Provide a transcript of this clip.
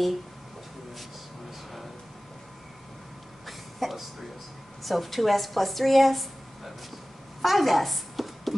2s minus 5 plus 3s. So 2s plus 3s? 5s. 5s.